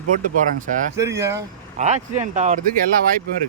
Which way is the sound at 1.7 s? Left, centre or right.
Right.